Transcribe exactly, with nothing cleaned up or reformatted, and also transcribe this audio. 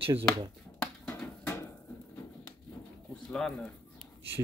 Ce zurat? Cu slană. Și